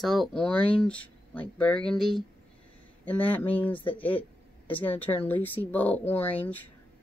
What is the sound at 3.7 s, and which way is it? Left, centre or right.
Speech, left.